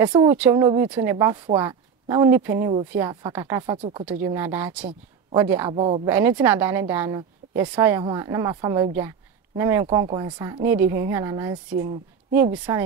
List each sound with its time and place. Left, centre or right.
0.0 s speech: centre
4.0 s speech: centre
6.0 s speech: centre